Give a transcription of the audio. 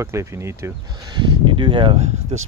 Quickly if you need to. You do have this.